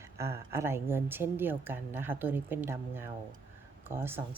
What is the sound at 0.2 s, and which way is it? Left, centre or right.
Speech, centre.